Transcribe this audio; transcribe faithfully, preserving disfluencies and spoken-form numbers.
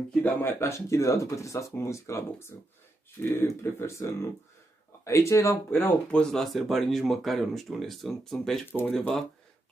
Închide, mai, aș închide, dar după trebuie să ascult muzică la boxă. Și prefer să nu. Aici era, era o poză la serbare, nici măcar eu nu știu unde sunt. Sunt pe aici pe undeva.